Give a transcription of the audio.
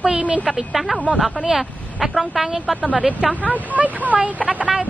2មានកាពីតាសណាបងប្អូនទាំងអស់គ្នាតែក្រុមការងារគាត់ទៅរៀបចំហើយថ្មីថ្មីក្តៅក្តៅ។